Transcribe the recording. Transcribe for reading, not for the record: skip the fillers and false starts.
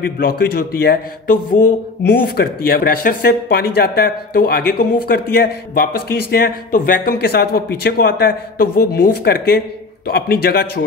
भी ब्लॉकेज होती है तो वो मूव करती है, प्रेशर से पानी जाता है तो वो आगे को मूव करती है, वापस खींचते हैं तो वैक्यूम के साथ वो पीछे को आता है, तो वो मूव करके तो अपनी जगह छोड़।